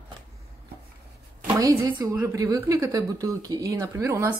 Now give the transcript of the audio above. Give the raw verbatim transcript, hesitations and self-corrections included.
Мои дети уже привыкли к этой бутылке. И, например, у нас